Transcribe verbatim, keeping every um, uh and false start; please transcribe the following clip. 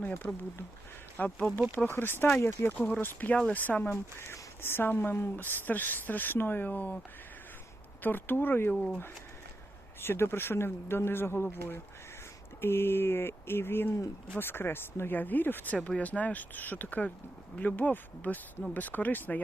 Ну, я про Будду. Або про Христа, як- якого розп'яли самим, самим страш- страшною тортурою, ще добре, що не донизу головою. І, і він воскрес. Ну, я вірю в це, бо я знаю, що, що така любов без, ну, безкорисна.